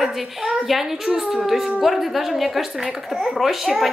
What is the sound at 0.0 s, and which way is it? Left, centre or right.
Speech, centre.